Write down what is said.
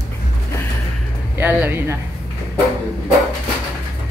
يلا بينا.